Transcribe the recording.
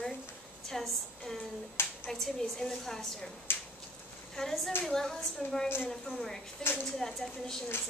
Work, tests, and activities in the classroom. How does the relentless bombardment of homework fit into that definition of